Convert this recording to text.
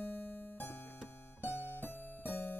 (no speech)